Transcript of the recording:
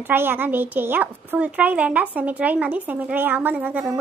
Dry ആകാൻ wait ചെയ്യുക. Full dry വേണ്ട, സെമി ഡ്രൈ മതി. സെമി ഡ്രൈ ആകുമ്പോൾ നിങ്ങൾക്ക് റിമൂവ്